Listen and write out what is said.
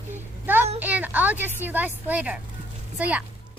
And I'll just see you guys later. So yeah.